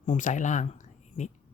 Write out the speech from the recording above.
มุมซ้ายล่างนี่